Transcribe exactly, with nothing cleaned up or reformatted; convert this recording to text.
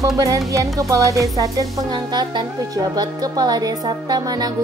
Pemberhentian Kepala Desa dan pengangkatan pejabat Kepala Desa Tamanagung.